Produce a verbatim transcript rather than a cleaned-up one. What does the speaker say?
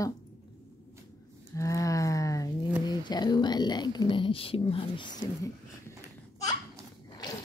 Ha, ni ni cara malam kena Hashim Hamsim.